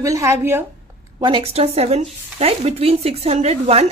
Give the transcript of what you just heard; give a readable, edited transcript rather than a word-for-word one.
Will have here one extra 7, right, between 601